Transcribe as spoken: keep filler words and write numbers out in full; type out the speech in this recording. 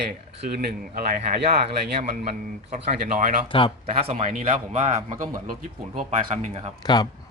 คือหนึ่งอะไรหายากอะไรเงี้ยมันมันค่อนข้างจะน้อยเนาะ ครับ แต่ถ้าสมัยนี้แล้วผมว่ามันก็เหมือนรถญี่ปุ่นทั่วไปคันหนึ่งอะครับ ครับ